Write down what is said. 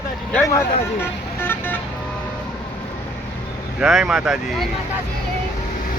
જય માતાજી. જય માતાજી.